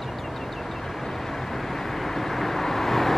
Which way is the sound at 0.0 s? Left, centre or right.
Centre.